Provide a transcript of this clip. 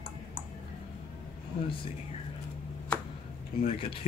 Let's see here. Can make a